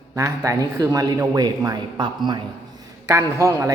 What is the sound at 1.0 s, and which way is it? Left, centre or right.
Speech, right.